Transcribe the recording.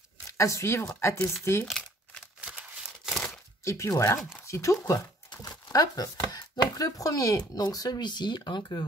À suivre, à tester. Et puis voilà, c'est tout quoi. Hop. Donc le premier, donc celui-ci, hein, que